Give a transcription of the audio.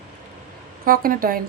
Coconut oil.